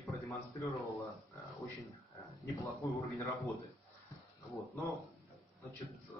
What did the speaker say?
Продемонстрировала очень неплохой уровень работы. Вот. Но, значит,